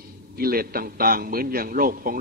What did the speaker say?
กิเลสต่างๆเหมือนอย่างโรคของ